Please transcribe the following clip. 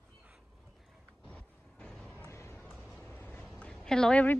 Hello everybody.